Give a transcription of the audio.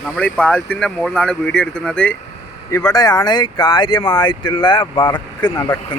നമ്മൾ ഈ പാലത്തിന്റെ മുകളിൽ നിന്നാണ് വീഡിയോ എടുക്കുന്നത്. ഇവിടെയാണ് കാര്യമായിട്ടുള്ള വർക്ക് നടക്കുന്നത്.